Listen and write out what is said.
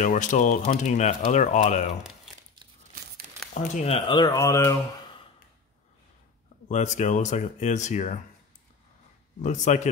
We're still hunting that other auto. Hunting that other auto. Let's go. Looks like it is here. Looks like it.